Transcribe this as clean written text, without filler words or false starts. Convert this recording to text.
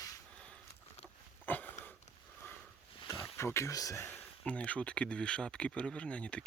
Так, поки все. Знайшов такі дві шапки перевернені такі.